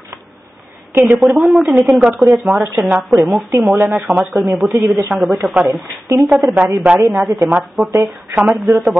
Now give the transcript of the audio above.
কেন্দ্রীয় পরিবহন মন্ত্রী নীতিন গডকরি আজ মহারাষ্ট্রের নাগপুরে মুফতি, মৌলানা, সমাজকর্মী ও বুদ্ধিজীবীদের সঙ্গে বৈঠক করেন। তিনি তাদের বাড়ির বাইরে না যেতে, মাস্ক পরতে, সামাজিক দূরত্ব।